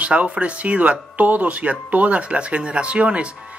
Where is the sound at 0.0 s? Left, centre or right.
Right.